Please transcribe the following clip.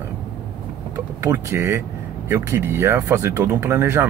Porque eu queria fazer todo um planejamento.